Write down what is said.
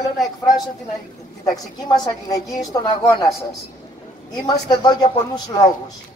Θέλω να εκφράσω την ταξική μας αλληλεγγύη στον αγώνα σας. Είμαστε εδώ για πολλούς λόγους.